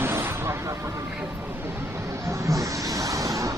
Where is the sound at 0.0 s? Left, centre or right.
Right.